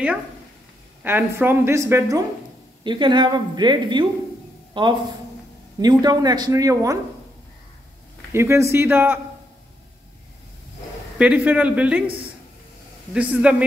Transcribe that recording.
And from this bedroom you can have a great view of Newtown Action Area 1. You can see the peripheral buildings. This is the main.